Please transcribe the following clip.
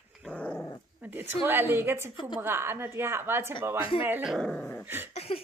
Men det tror jeg ligger til pomeraner, de har meget temperament med alle.